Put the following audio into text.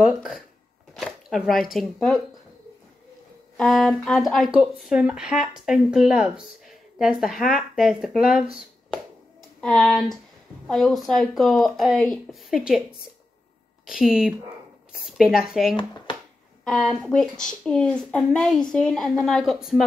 Book, a writing book. And I got some hat and gloves. There's the hat, there's the gloves. And I also got a fidget cube spinner thing, which is amazing. And then I got some